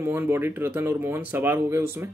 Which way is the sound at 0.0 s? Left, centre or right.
Centre.